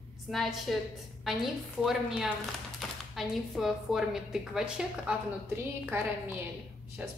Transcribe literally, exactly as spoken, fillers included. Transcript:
Значит, они в форме, они в форме тыквочек, а внутри карамель. Сейчас.